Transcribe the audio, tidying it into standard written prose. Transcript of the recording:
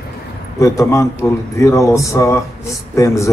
To je taman kolidiralo sa TMZ.